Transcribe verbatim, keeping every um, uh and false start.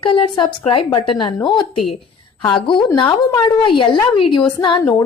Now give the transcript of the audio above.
Colour subscribe button ಅನ್ನು ಒತ್ತಿ ಹಾಗೂ ನಾವು ಮಾಡುವ ಎಲ್ಲ ವಿಡಿಯೋಸ್ನ.